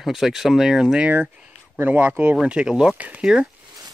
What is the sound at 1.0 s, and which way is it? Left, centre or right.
Speech, centre.